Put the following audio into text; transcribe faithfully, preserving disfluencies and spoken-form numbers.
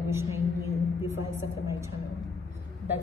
I wish I knew before I started my channel. That.